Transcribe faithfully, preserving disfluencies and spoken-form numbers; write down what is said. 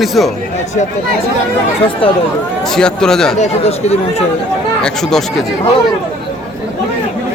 নিছো? সস্তা। ছিয়াত্তর হাজার। একশো দশ কেজি মাংস হবে। একশো দশ কেজি। ভালো।